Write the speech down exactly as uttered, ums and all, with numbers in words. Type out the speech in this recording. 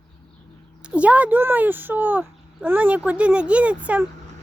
Я думаю, що воно нікуди не дінеться.